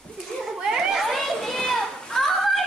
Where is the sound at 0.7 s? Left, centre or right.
Centre.